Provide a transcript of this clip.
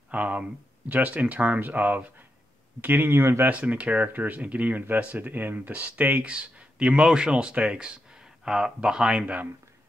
Just in terms of getting you invested in the characters and getting you invested in the stakes, the emotional stakes behind them.